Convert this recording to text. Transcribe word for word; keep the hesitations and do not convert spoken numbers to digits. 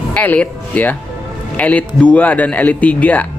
Elite ya. Elite dua dan Elite tiga.